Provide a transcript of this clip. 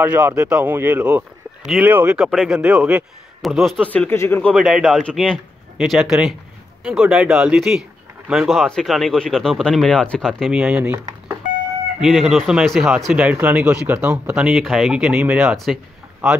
झाड़ देता हूँ, ये लो, गीले हो गए कपड़े, गंदे हो गए। और दोस्तों सिल्की चिकन को भी डाइट डाल चुकी हैं, ये चेक करें, इनको डाइट डाल दी थी। मैं इनको हाथ से खिलाने की कोशिश करता हूँ, पता नहीं मेरे हाथ से खाते भी हैं या नहीं। ये देखें दोस्तों, मैं इसे हाथ से डाइट खिलाने की कोशिश करता हूँ, पता नहीं ये खाएगी कि नहीं मेरे हाथ से। आज।